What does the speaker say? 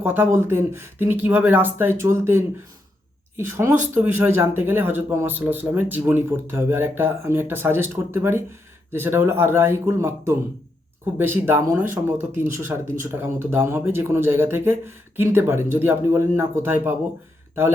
কথা বলতেন, তিনি কিভাবে রাস্তায় চলতেন, এই সমস্ত বিষয় জানতে গেলে হযরত মুহাম্মদ সাল্লাল্লাহু আলাইহি ওয়াসাল্লামের জীবনী পড়তে হবে। আর আমি একটা সাজেস্ট করতে পারি যে সেটা হলো আর রাহিকুল মাকতুম। খুব বেশি দামও নয়, সম্ভবত 300-350 টাকা মতো দাম হবে, যে কোনো জায়গা থেকে কিনতে পারেন। যদি আপনি বলেন না কোথায় পাবো, তাহলে।